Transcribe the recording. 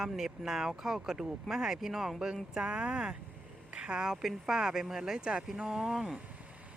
เหน็บหนาวเข้ากระดูกมาให้พี่น้องเบิงจ้า ขาวเป็นฝ้าไปหมดเลยจ้าพี่น้อง